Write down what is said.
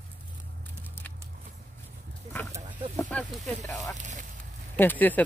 Así se trabaja. Así se trabaja. Así se